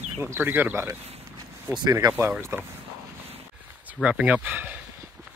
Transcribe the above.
Feeling pretty good about it. We'll see in a couple hours though. So wrapping up.